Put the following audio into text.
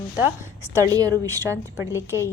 ಅಂತ ಸ್ಥಳೀಯರು ವಿಶ್ರಾಂತಿ ಪಡೀಲಿಕ್ಕೆ.